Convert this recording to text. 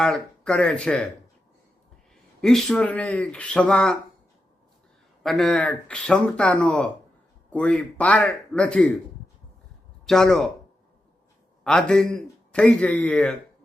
કરે છે. ઈશ્વરની ક્ષમા અને ક્ષમતાનો કોઈ પાર નથી. ચાલો, આધીન થઈ જઈએ.